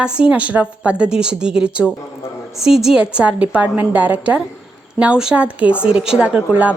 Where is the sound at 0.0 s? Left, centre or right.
Centre.